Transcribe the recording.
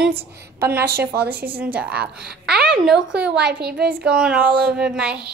But I'm not sure if all the seasons are out. I have no clue why paper is going all over my